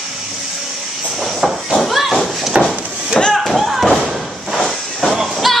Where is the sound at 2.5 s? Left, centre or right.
Right.